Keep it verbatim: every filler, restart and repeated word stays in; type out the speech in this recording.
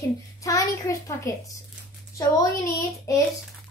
Tiny crisp packets. So all you need is